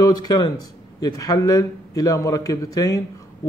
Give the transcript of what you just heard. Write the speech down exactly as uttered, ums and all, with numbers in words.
Load current يتحلل إلى مركبتين.